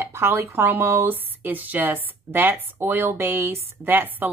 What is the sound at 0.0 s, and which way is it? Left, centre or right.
Speech, right.